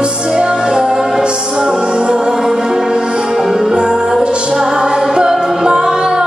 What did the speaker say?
Still love someone. I'm not a child, but my